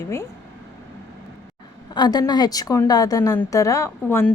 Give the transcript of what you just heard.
ಅದನ್ನು ಹೆಚ್ಕೊಂಡಾದ ನಂತರ ಒಂದು.